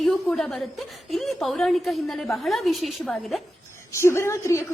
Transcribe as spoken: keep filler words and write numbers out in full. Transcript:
ಕೂಡ ಬರುತ್ತೆ. ಇಲ್ಲಿ ಪೌರಾಣಿಕ ಹಿನ್ನೆಲೆ ಬಹಳ ವಿಶೇಷವಾಗಿದೆ. ಶಿವರಾತ್ರಿಯ.